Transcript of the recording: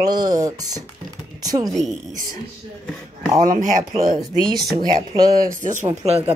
Plugs to these. All of them have plugs. These two have plugs. This one plug up.